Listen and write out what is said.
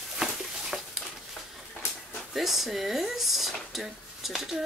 This is